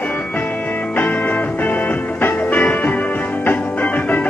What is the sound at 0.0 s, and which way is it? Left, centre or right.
Music, left.